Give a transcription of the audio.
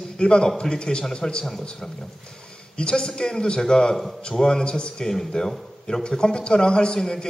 일반 어플리케이션을 설치한 것처럼요. 이 체스 게임도 제가 좋아하는 체스 게임인데요. 이렇게 컴퓨터랑 할 수 있는